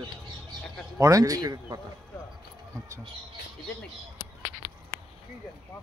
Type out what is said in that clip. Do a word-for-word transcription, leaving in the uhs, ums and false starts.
Orange পাতা। আচ্ছা।